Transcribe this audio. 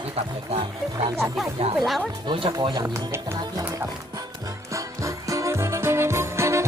นะครับในการด้านสติปัญญาโดยเฉพาะอย่างยิ่งเด็กขนาดนี้นะครับ